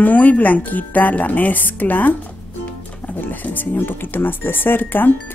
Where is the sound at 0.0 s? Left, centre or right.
Left.